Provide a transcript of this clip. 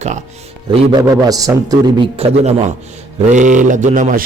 ரீபபா சந்துரிபி கதுனமா ரே லதுனமா.